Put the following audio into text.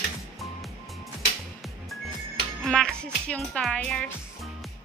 Maxxis yung tires.